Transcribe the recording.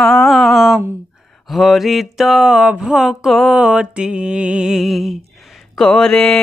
হৰিত ভকতি কৰে।